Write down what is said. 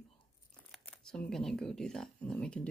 So I'm gonna go do that and then we can do.